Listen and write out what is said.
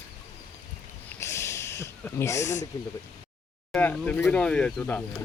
Miss. തിമിംഗലമാണ് വിചാരിച്ചു.